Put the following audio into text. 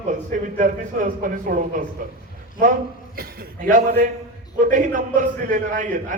हे विद्यार्थी सहजपणे सोडवत असतात. मग यामध्ये कुठेही नंबर्स दिलेले नाहीयेत.